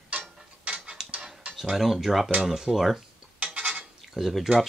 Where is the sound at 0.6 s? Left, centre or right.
Right.